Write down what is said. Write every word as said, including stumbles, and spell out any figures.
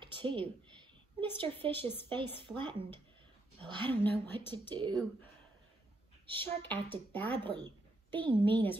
Too. Mister Fish's face flattened. Oh, I don't know what to do. Shark acted badly. Being mean is